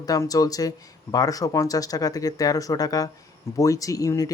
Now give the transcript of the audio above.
দাম চলছে 1250 টাকা থেকে 1300 টাকা। বইচি ইউনিট।